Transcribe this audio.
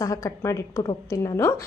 ಸಹ ಕಟ್ ಮಾಡಿ ಇಟ್ಬಿಟ್ಟು ಹೋಗ್ತೀನಿ ನಾನು.